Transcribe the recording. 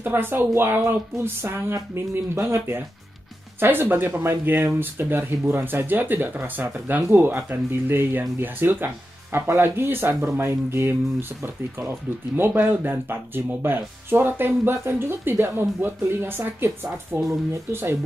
Terasa walaupun sangat minim banget ya. Saya sebagai pemain game sekedar hiburan saja tidak terasa terganggu akan delay yang dihasilkan. Apalagi saat bermain game seperti Call of Duty Mobile dan PUBG Mobile. Suara tembakan juga tidak membuat telinga sakit saat volumenya itu saya